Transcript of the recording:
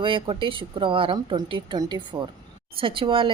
21 శుక్రవారం 2024. సచివాలయ.